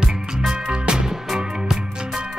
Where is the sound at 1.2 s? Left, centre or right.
Centre.